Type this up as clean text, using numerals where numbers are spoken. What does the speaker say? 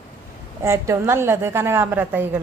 ഏറ്റവും നല്ലത് കനകാംബര തൈകൾ.